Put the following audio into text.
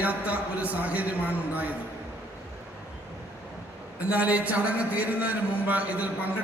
ഒരു സാഹചര്യമാണ് ഉണ്ടായത്. എന്നാൽ ഈ ചടങ്ങ് തീരുന്നതിന് മുമ്പ് ഇതിൽ പങ്കെടുത്ത